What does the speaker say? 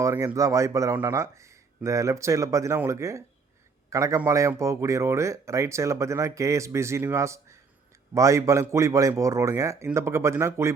வருங்க. இந்த தான் வாவிப்பாளையம் ரவுண்டானா. இந்த லெஃப்ட் சைடில் பார்த்தீங்கன்னா உங்களுக்கு கணக்கம்பாளையம் போகக்கூடிய ரோடு, ரைட் சைடில் பார்த்தீங்கன்னா கேஎஸ்பி சீனிவாஸ் வாவிப்பாளையம் கூலிப்பாளையம் போகிற ரோடுங்க. இந்த பக்கம் பார்த்தீங்கன்னா.